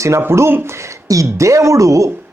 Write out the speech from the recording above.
చేసినప్పుడు ఈ దేవుడు